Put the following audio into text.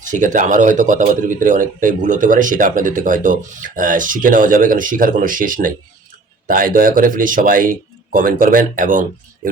সেক্ষেত্রে আমারও হয়তো কথাবার্তার ভিতরে অনেকটাই ভুল হতে পারে, সেটা আপনাদের থেকে হয়তো শিখে নেওয়া যাবে, কারণ শিখার কোনো শেষ নেই। তাই দয়া করে প্লিজ সবাই কমেন্ট করবেন এবং।